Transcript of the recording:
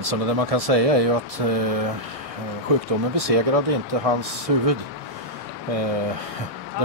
Så det man kan säga är ju att sjukdomen besegrade inte hans huvud.